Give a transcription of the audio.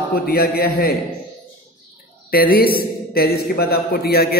आपको दिया गया है टेरिस, टेरिस के बाद आपको दिया गया।